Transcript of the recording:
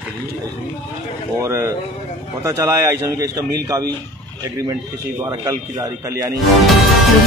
और पता चला है आई का इसका मील का भी एग्रीमेंट किसी द्वारा कल की तारीख, कल यानी।